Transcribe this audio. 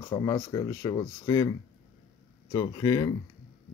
חמאס, כאלה שרוצחים, טובחים.